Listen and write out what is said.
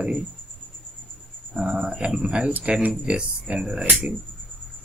ML 10 just என்றதாயிருக்கு.